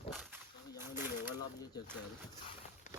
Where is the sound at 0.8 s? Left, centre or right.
Centre.